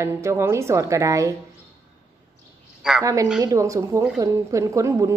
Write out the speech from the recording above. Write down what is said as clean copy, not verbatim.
เจ้าของรีสอร์ทก็ได้ ครับ ถ้าแม่นมีดวงสมพงษ์เพิ่น เพิ่นคนบุญ